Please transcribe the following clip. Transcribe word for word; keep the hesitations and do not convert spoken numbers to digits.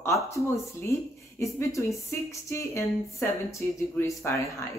Optimal sleep is between sixty and seventy degrees Fahrenheit.